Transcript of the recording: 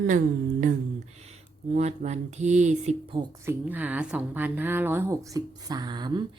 11 งวดวันที่ 16 สิงหา 2563